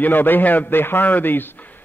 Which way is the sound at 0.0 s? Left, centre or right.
Left.